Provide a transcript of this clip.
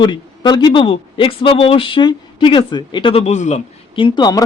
করি, তাহলে কি পাবো? এক্স পাবো অবশ্যই, ঠিক আছে, এটা তো বুঝলাম। কিন্তু আমরা